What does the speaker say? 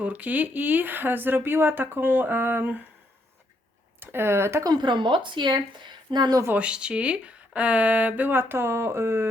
I zrobiła taką promocję na nowości. Była to.